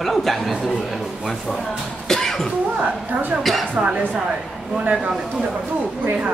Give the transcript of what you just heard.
ဘယ်လောက်ကြာလဲသူတို့အဲ့လို one shot? သူကတောက်လျှောက်ကအစာလဲစားတယ်။ဝန်လဲကောင်းတယ်။သူ့ကိုခွဲထား။